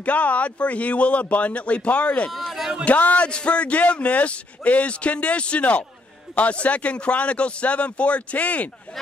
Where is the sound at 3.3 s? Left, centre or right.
Left.